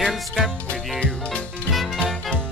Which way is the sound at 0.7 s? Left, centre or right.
Left.